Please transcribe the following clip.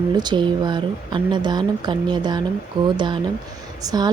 చేయువారు అన్నదానం, కన్యాదానం, గోదానం.